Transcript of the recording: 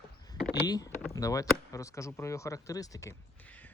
І давайте розкажу про його характеристики.